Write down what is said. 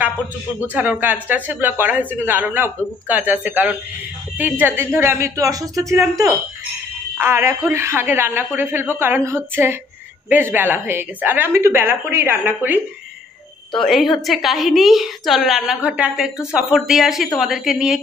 কাপড় চোপড় গুছানোর কাজটা সেগুলো করা হয়েছে, কিন্তু আরও না বহুত কাজ আছে, কারণ 3-4 দিন ধরে আমি একটু অসুস্থ ছিলাম তো। আর এখন আগে রান্না করে ফেলবো, কারণ হচ্ছে বেশ বেলা হয়ে গেছে, আর আমি একটু বেলা করেই রান্না করি। তো এই হচ্ছে কাহিনী। চলো রান্নাঘরটা একটা একটু সফর দিয়ে আসি তোমাদেরকে নিয়ে।